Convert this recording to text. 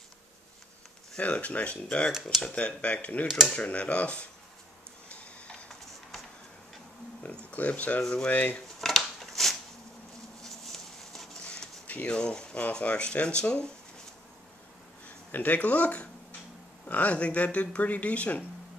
That looks nice and dark. We'll set that back to neutral, turn that off. Move the clips out of the way. Peel off our stencil and take a look. I think that did pretty decent.